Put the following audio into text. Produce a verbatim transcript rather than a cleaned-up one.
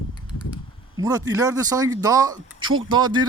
Murat, ileride sanki daha çok daha derin.